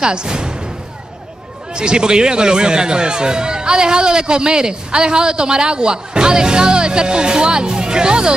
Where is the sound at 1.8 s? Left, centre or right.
Right.